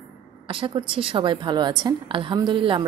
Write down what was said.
আশা করছি সবাই ভালো আছেন। আলহামদুলিল্লাহ, আমরা